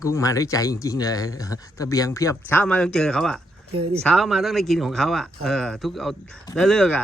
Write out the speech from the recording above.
กุ้งมาด้วยใจจริง ๆ เลย ตะเบียงเพียบเช้ามาต้องเจอเขาอะ เจอดิ เช้ามาต้องได้กินของเขาอะเออทุกเอาแล้วเลิกอะ